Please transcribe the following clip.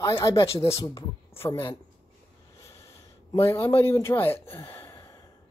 I bet you this would ferment. I might even try it.